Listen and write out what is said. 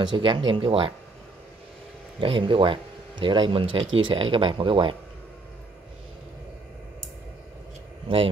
Mình sẽ gắn thêm cái quạt, gắn thêm cái quạt. Thì ở đây mình sẽ chia sẻ với các bạn một cái quạt. Đây.